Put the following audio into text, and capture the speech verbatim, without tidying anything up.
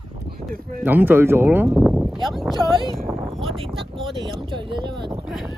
飲醉咗咯。飲醉，我哋得我哋飲醉嘅啫嘛。